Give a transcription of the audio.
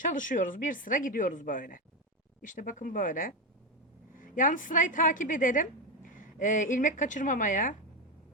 Çalışıyoruz. Bir sıra gidiyoruz böyle. İşte bakın böyle. Yalnız sırayı takip edelim. İlmek kaçırmamaya.